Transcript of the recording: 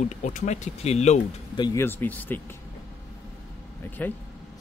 Would automatically load the USB stick. Okay.